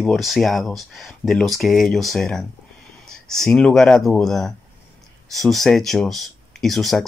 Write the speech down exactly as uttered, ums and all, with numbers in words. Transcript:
Divorciados de los que ellos eran. Sin lugar a duda, sus hechos y sus acciones.